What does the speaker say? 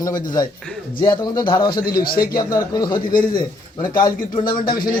করতে চাই যে এতক্ষণ ধরে ধারাভাষ্য দিল, সে কি আপনার কোনো ক্ষতি করেছে? মানে কালকে টুর্নামেন্ট আমি শুনেছি।